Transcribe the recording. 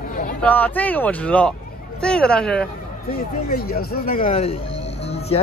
是吧？这个我知道，这个但是这个也是那个以前。